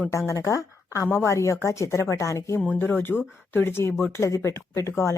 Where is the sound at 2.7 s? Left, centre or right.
Left.